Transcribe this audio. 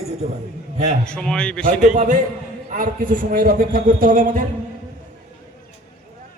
যেতে পারে। হ্যাঁ, হয়তো সময় বেশি নেই। পাবে, আর কিছু সময়ের অপেক্ষা করতে হবে আমাদের।